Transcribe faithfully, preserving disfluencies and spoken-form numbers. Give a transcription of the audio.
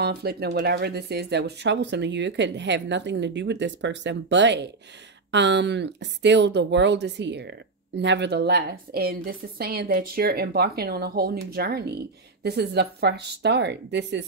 Conflict and whatever this is that was troublesome to you, it could have nothing to do with this person, but um, still the world is here nevertheless. And this is saying that you're embarking on a whole new journey. This is a fresh start. This is